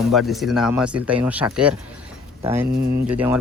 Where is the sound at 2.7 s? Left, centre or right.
Right.